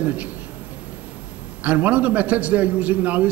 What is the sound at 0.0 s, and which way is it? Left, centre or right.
Speech, right.